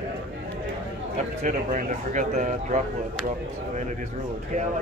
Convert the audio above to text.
That potato brain, I forgot that droplet dropped Vanity's Ruler.